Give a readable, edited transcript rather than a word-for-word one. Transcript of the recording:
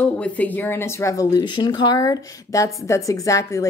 With the Uranus Revolution card, that's exactly